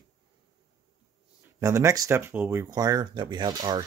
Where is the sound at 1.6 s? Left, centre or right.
Centre.